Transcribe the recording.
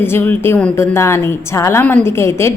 Eligibility ఉంటుందా అని చాలామందికి అయితే.